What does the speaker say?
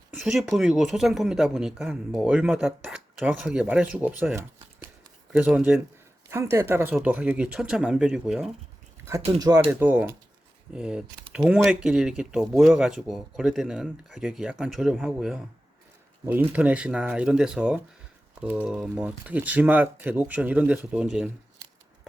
수집품이고 소장품이다 보니까 뭐 얼마다 딱 정확하게 말할 수가 없어요. 그래서 이제 상태에 따라서도 가격이 천차만별이고요. 같은 주알에도 동호회끼리 이렇게 또 모여가지고 거래되는 가격이 약간 저렴하고요. 뭐 인터넷이나 이런 데서 그 뭐 특히 지마켓 옥션 이런 데서도 이제.